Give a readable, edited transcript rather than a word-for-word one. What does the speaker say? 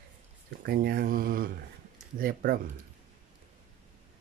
Yung kanyang diaphragm.